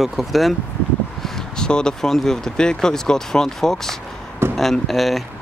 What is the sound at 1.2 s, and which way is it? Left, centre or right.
Speech, centre.